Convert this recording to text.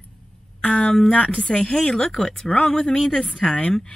Not to say, hey, look what's wrong with me this time.